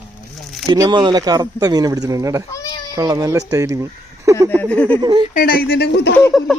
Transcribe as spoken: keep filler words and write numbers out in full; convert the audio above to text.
പിന്നമ്മ നല്ല കറുത്ത മീനെ പിടിച്ചിട്ടുണ്ട് കേട്ടാ. കൊള്ളാം, നല്ല സ്റ്റൈൽ മീൻ. അതെ അതെ. എടാ, ഇതിന്റെ.